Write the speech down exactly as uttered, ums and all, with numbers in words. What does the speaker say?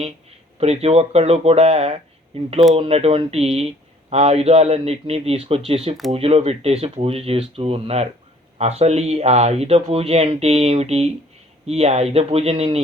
ప్రతి ఒక్కళ్ళు కూడా ఇంట్లో ఉన్నటువంటి ఆ ఆయుధాలన్నింటినీ తీసుకొచ్చేసి పూజలో పెట్టేసి పూజ చేస్తూ ఉన్నారు. అసలు ఈ ఆయుధ పూజ అంటే ఏమిటి? ఈ ఆయుధ పూజని.